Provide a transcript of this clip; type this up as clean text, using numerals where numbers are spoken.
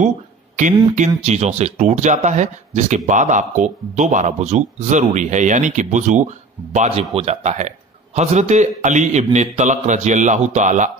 किन किन चीजों से टूट जाता है जिसके बाद आपको दोबारा वुजू जरूरी है, यानी कि वुजू वाजिब हो जाता है। हजरत अली इब्ने तलक रजी अल्लाह ताला।